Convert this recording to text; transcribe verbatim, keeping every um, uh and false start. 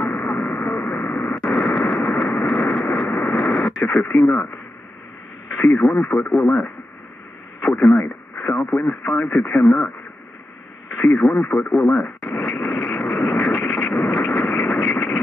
To fifteen knots. Seas one foot or less. For tonight, south winds five to ten knots. Seas one foot or less.